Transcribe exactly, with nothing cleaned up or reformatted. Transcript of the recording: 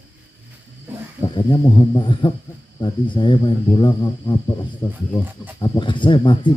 Makanya mohon maaf, tadi saya main bola ngap-ngap, astagfirullah, apakah saya mati?